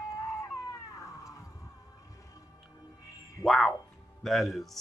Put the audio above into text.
Wow, that is